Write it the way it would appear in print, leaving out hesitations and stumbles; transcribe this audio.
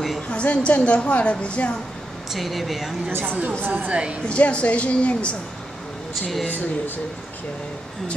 好像站的画的比较自在一点，比较随心应手。是也是起来。